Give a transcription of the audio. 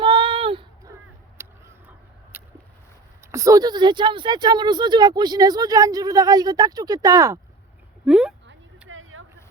소주도 새참으로 소주 갖고 오시네. 소주 한 주로다가 이거 딱 좋겠다. 응? 아니 글쎄 여기서.